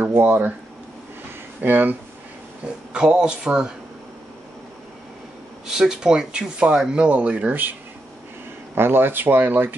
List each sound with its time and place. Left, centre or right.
0.0 s speech: right
1.6 s speech: right
2.6 s speech: centre
5.7 s speech: centre; by 7.7 s right
8.7 s speech: right